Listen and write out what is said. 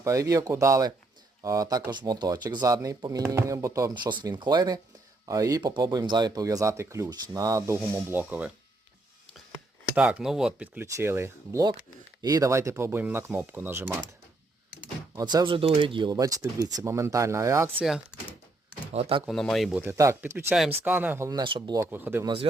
Перевірку дали. Також моторчик задній поміняємо, бо там щось він клине. І попробуємо зараз пов'язати ключ на другому блокові. Так, ну от, підключили блок. І давайте пробуємо на кнопку нажимати. Оце вже друге діло. Бачите, дивіться, моментальна реакція. Отак воно має бути. Так, підключаємо сканер. Головне, щоб блок виходив на зв'язок.